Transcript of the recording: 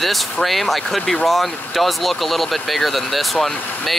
This frame, I could be wrong, does look a little bit bigger than this one.